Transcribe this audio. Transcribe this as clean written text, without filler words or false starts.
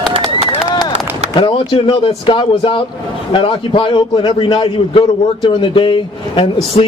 And I want you to know that Scott was out at Occupy Oakland every night. He would go to work during the day and sleep.